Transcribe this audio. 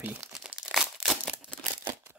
P.